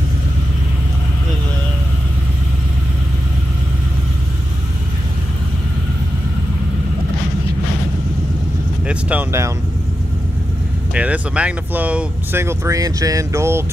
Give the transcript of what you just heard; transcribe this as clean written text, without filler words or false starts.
It's toned down. Yeah, this is a Magnaflow single 3-inch in, dual